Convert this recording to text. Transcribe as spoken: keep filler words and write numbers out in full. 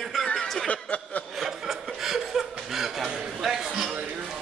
Thanks.